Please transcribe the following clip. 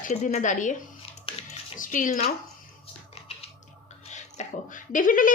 আজকের দিনে দাঁড়িয়ে, স্টিল now. দেখো, ডেফিনেটলি।